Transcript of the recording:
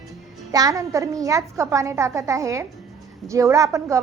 त्यानंतर मी याच कपाने टाकत आहे जेवढा आपण.